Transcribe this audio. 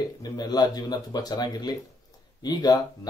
ನಿಮ್ಮೆಲ್ಲ ಜೀವನ ತುಂಬಾ ಚೆನ್ನಾಗಿರ್ಲಿ. ಈಗ.